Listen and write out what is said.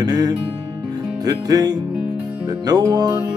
Beginning to think that no one.